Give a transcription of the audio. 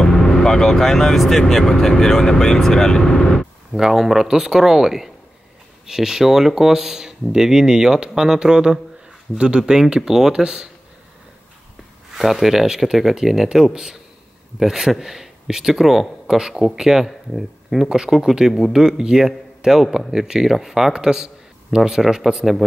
Pagal kainą vis tiek nieko ten geriau nepaimsi realiai. Gavom ratus Corollai. 16, 9J, man atrodo, 225 plotis. Ką tai reiškia, tai kad jie netilps. Bet iš tikro kažkokiu tai būdu jie telpa. Ir čia yra faktas, nors ir aš pats nebandžiau.